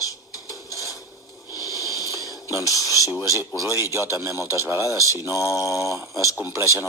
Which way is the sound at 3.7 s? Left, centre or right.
Right.